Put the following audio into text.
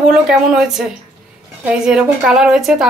বলো কেমন হয়েছে। এই যে এরকম কালার হয়েছে।